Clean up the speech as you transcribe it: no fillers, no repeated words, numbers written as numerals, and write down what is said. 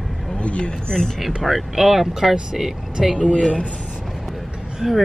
Oh yes. And can't park. Oh, I'm car sick. Take the wheel. Yes. All right.